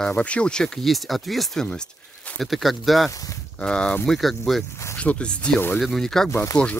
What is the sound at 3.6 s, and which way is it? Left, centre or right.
Speech, centre.